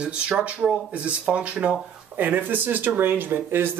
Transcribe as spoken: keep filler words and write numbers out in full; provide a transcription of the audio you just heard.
Is it structural? Is this functional? And if this is derangement, is